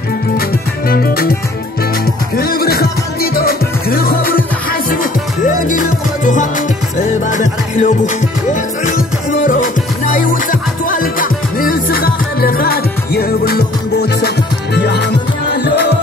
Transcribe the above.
ክብርኻ ቀንጢጦም ክኸብሩ ዝሓስቡ ደጊም ይቕበጹኻ ጸባብዕ ራሕለቡ ወፅዑ ትሕበሮ ናይ ውፅዓት ዋልታ ንስኻ ከለኻ የብሎም ቦታ ይሃመም ያሎ።